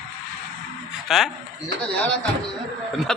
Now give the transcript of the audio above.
ہیں؟ تیرے تے ویاہ والا کم ای آ۔